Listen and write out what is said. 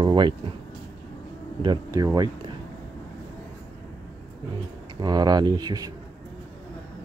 White. Dirty white. Mga running shoes.